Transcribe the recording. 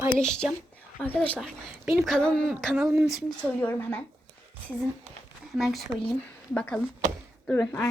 Paylaşacağım. Arkadaşlar, benim kanalımın ismini söylüyorum hemen. Sizin hemen söyleyeyim. Bakalım. Durun.